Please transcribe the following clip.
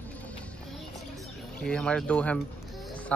ये हमारे दो हैं।